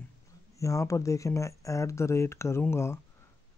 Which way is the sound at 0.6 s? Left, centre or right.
Left.